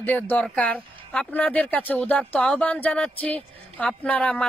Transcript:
দরকার। আপনাদের কাছে উদাত্ত আহ্বান জানাচ্ছি, আপনারা।